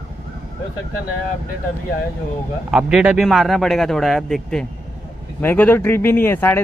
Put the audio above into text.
हो सकता है नया अपडेट अभी आया जो होगा। अपडेट अभी मारना पड़ेगा थोड़ा, अब देखते हैं। मेरे को तो ट्रिप ही नहीं है, साढ़े।